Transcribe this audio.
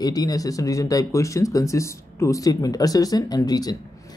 18 assertion reason type questions consist two statement, assertion and reason.